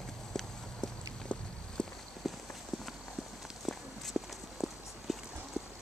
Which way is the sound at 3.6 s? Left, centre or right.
Centre.